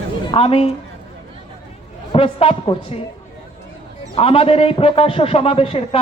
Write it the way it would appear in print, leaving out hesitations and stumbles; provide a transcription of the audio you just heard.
আমি প্রস্তাব করছি আমাদের এই প্রকাশ্য সমাবেশের।